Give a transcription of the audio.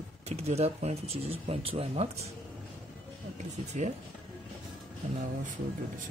Take the other point, which is this point 2 I marked. I place it here, and I also do the same.